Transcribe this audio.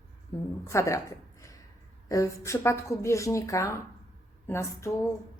Kwadraty. W przypadku bieżnika na stół.